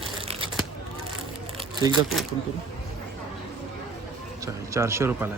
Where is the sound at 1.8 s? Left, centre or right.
Centre.